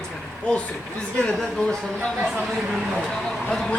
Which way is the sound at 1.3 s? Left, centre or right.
Centre.